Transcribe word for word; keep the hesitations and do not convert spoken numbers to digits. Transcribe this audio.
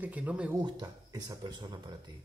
Que no me gusta esa persona para ti.